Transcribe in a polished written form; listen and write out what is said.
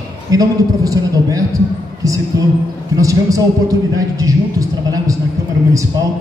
Em nome do professor Adalberto, que citou que nós tivemos a oportunidade de juntos trabalharmos na Câmara Municipal.